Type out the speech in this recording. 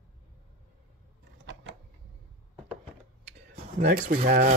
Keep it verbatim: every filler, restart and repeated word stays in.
Next we have